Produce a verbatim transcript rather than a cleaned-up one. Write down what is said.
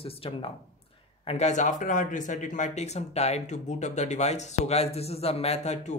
System now. And guys, after hard reset, it might take some time to boot up the device. So guys, this is the method to